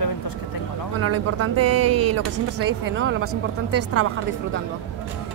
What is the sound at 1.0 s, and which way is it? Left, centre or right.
Speech, right.